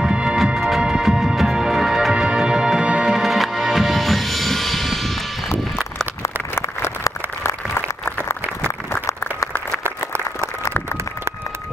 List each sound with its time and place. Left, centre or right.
0.0 s music: centre
0.6 s music: centre
3.1 s music: centre
7.4 s applause: left